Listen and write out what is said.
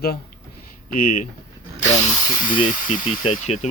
І Транс 254.